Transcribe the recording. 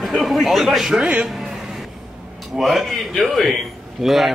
Oh, shrimp? What are you doing? Yeah.